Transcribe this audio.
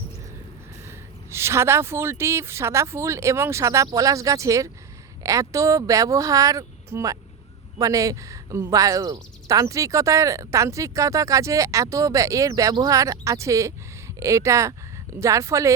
সাদা ফুল এবং সাদা পলাশ গাছের এত ব্যবহার, মানে তান্ত্রিকতার কাজে এত এর ব্যবহার আছে এটা, যার ফলে।